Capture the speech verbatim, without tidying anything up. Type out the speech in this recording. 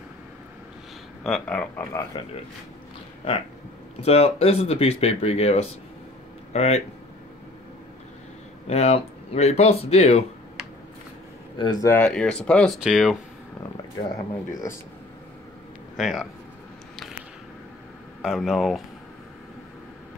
Uh, I don't, I'm not gonna do it. All right. So this is the piece of paper he gave us. All right. Now, what you're supposed to do is that you're supposed to, oh my god, how am I gonna do this? Hang on. I have no.